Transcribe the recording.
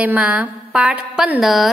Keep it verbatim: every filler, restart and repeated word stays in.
માં પાઠ પંદર.